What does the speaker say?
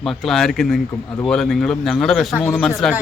മക്കളായിരിക്കും നിങ്ങൾക്കും. അതുപോലെ നിങ്ങളും ഞങ്ങളുടെ വിഷമം ഒന്ന് മനസ്സിലാക്കുക.